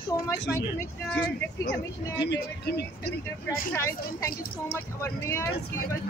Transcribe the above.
So much, my commissioner, Deputy Commissioner David Lewis, Commissioner Fred Tyson. Thank you so much, our mayor who gave us.